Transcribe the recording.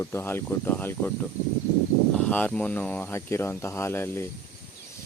ಕೊಟ್ಟು, ಹಾಲು ಕೊಟ್ಟು, ಹಾಲು ಕೊಟ್ಟು, ಆ ಹಾರ್ಮೋನು ಹಾಕಿರುವಂಥ ಹಾಲಲ್ಲಿ.